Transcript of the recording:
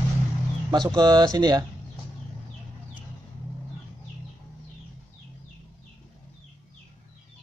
Masuk ke sini ya.